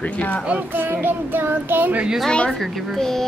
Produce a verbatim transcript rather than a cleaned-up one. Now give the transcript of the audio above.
Freaky. Not look scary. Here, use your marker. Give her.